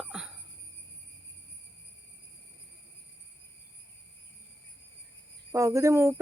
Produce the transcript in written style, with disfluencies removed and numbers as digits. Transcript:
പകുതി മൂപ്പ്.